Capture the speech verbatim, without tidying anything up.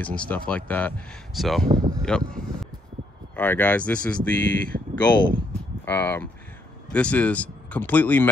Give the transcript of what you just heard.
And stuff like that. So, yep. All right, guys, this is the goal. Um, this is completely